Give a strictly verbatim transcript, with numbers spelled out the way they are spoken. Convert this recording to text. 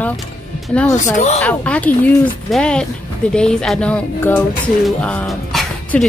And I was like, I, I could use that the days I don't go to um, to the